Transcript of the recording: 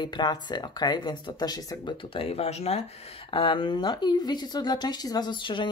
pracy, ok? Więc to też jest jakby tutaj ważne. No i wiecie co, dla części z Was ostrzeżenie.